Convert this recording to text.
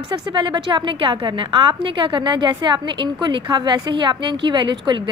सबसे पहले बच्चे आपने क्या करना है, आपने क्या करना है, जैसे आपने इनको लिखा वैसे ही आपने इनकी वैल्यूज़ को लिख देना।